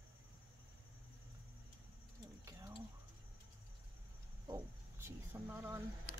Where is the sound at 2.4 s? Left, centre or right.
Centre.